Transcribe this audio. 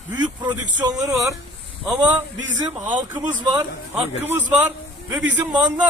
Büyük prodüksiyonları var. Ama bizim halkımız var, hakkımız var ve bizim mangal.